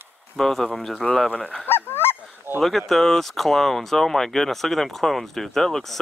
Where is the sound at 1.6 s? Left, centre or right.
Left.